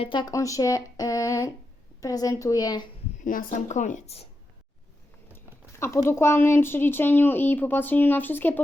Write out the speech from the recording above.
Tak on się prezentuje na sam koniec. A po dokładnym przeliczeniu i popatrzeniu na wszystkie